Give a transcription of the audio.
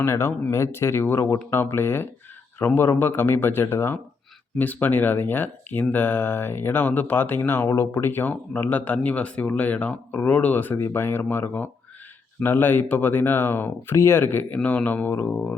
இடம் மேச்சேரி ஊரை ஒட்டினாப்புலையே ரொம்ப ரொம்ப கம்மி பட்ஜெட்டு தான். மிஸ் பண்ணிடாதீங்க. இந்த இடம் வந்து பார்த்தீங்கன்னா அவ்வளோ பிடிக்கும். நல்ல தண்ணி வசதி உள்ள இடம், ரோடு வசதி பயங்கரமாக இருக்கும். நல்லா இப்போ பார்த்தீங்கன்னா ஃப்ரீயாக இருக்குது. இன்னும் நம்ம ஒரு.